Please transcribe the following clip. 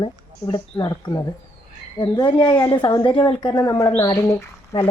ഇവിടെ നടക്കുന്നത്. എന്തു തന്നെയായാലും സൗന്ദര്യവൽക്കരണം നമ്മളെ നാടിന് നല്ല.